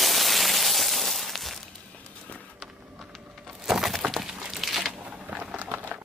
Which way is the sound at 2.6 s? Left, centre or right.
Centre.